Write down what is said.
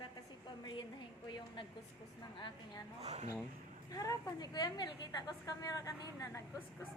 Kasi pameriendahin ko yung nagkuskus ng aking ano. No? Harapan si Kuya Mel, kita ko sa camera kanina, nagkuskus.